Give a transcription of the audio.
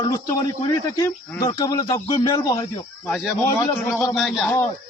লুচ্চমানি কৰিয়ে থাকিম, দৰকাৰ বোলে যাওক গৈ মেল বহাই দিয়ক। মই এইবিলাক ভয় কৰা মানুহ নহয়।